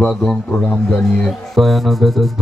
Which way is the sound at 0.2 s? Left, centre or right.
Centre.